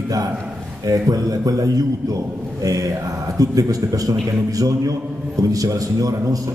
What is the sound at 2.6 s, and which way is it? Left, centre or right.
Mantra, right.